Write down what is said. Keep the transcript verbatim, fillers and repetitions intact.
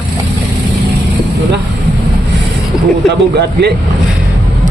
Wala. Puta bug atli.